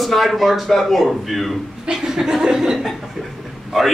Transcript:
Snide remarks about worldview. Are